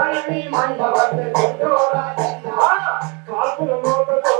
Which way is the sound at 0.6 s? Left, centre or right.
Centre.